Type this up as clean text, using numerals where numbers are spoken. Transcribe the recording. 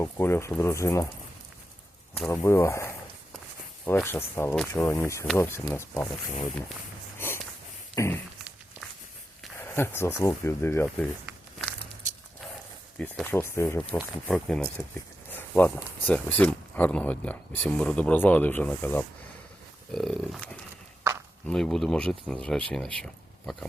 Уколів, що дружина зробила. Легше стало. Вчора ніч зовсім не спала, сьогодні. Заснув 8:30. Після шостої вже просто прокинувся тільки. Ладно, все, усім гарного дня. Усім миру, добра, злагоди, вже наказав. Ну і будемо жити, незважаючи ні на що. Пока.